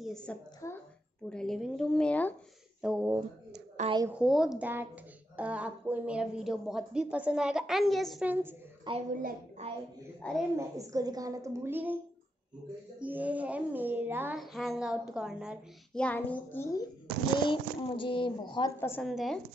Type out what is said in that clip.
ये सब था पूरा लिविंग रूम मेरा। तो I hope that आपको मेरा वीडियो बहुत भी पसंद आएगा। And yes friends, I would like I अरे मैं इसको दिखाना तो भूल ही गई। ये है मेरा hang out corner, यानी कि ये मुझे बहुत पसंद है।